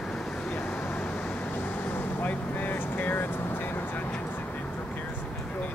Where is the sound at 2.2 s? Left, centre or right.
Left.